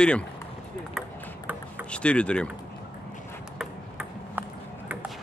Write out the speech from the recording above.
4. 4-3.